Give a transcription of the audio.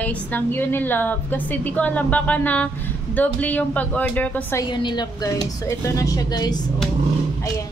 Guys, ng Unilove. Kasi di ko alam, baka na doble yung pag-order ko sa Unilove, guys. So, ito na siya, guys. Oh, ayan.